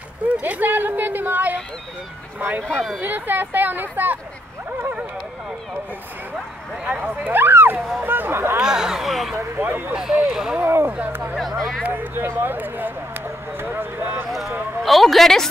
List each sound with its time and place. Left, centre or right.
0.4 s a woman's voice: right
6.8 s speech: right
8.5 s speech: centre
9.6 s speech: right
9.9 s speech: centre
10.6 s speech: right
11.3 s speech: centre
11.8 s speech: right
14.8 s a woman's voice: centre